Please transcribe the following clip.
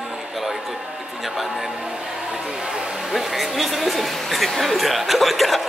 Kalau ikut ibunya panen itu. Ini serius ini? Enggak.